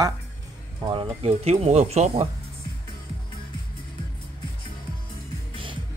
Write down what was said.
Hoặc là nó kiểu thiếu mũi hộp xốp quá.